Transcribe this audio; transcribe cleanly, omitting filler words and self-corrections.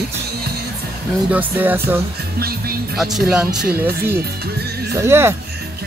Me just there, so I chill and chill, you see it? So yeah.